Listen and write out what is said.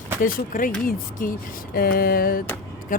Теж український.